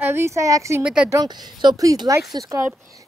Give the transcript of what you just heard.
At least I actually made that dunk. So please like, subscribe.